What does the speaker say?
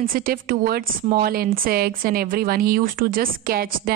Sensitive towards small insects and everyone. He used to just catch them.